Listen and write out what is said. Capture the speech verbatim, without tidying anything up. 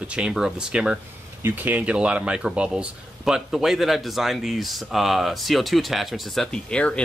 The chamber of the skimmer, you can get a lot of microbubbles. But the way that I've designed these uh, C O two attachments is that the air